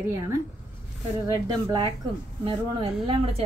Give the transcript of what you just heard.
ആണ്. ഒരു റെഡും ബ്ലാക്കും മെറൂണും എല്ലാം കൂടെ.